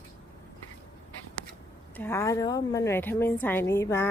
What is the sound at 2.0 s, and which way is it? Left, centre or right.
A woman's voice, centre.